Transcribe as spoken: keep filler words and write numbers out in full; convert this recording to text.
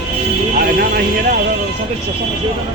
না না, হিয়ে না, সদস্য সমস্যা।